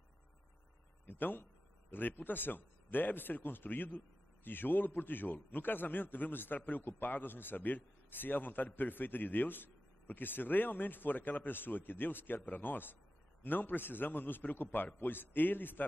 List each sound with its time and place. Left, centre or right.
1.0 s a man's voice: left